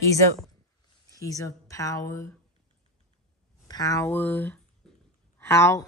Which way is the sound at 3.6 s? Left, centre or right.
Centre.